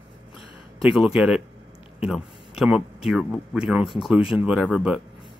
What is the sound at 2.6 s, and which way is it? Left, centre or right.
Speech, centre.